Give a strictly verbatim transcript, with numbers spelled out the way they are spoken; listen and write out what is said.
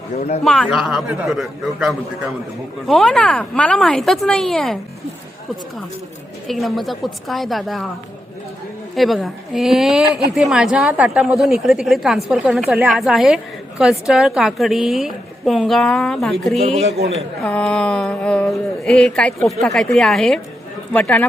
मा- हा हा बुक कर. काय म्हणते, काय म्हणते बुक? हो ना, मला माहीतच नाहीये. कुचका, एक नंबरचा कुचका आहे दादा हा. हे बघा, हे इथे माझ्या ताटामधून इकडे तिकडे ट्रान्सफर करणं चालले. आज आहे कस्टर्ड, काकडी, पोंगा, भाकरी, अं, हे काय कोफ्ता काहीतरी आहे, वटाणा.